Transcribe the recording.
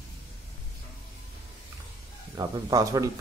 അപ്പം പാസ്വേഡ്.